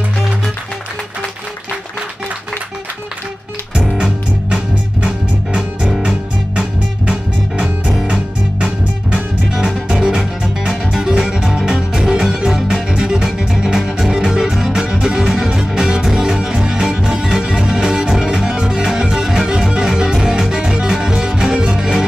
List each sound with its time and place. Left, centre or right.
3.7 s music: centre